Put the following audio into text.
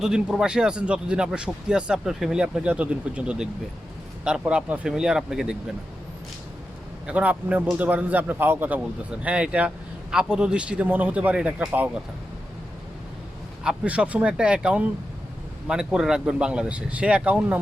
যতদিন প্রবাসী আছেন, যতদিন আপনার শক্তি আছে, আপনার ফ্যামিলি আপনাকে এতদিন পর্যন্ত দেখবে, তারপর আপনার ফ্যামিলি আর আপনাকে দেখবে না। এখন আপনি বলতে পারেন যে আপনি ফাও কথা বলতেছেন। হ্যাঁ, এটা আপাত দৃষ্টিতে মনে হতে পারে এটা একটা ফাও কথা। আপনি সবসময় একটা অ্যাকাউন্ট মানে করে রাখবেন বাংলাদেশে, সে অ্যাকাউন্ট।